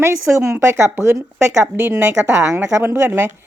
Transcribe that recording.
ไม่ซึมไปกับพื้นไปกับดินในกระถางนะคะเพื่อนๆไหม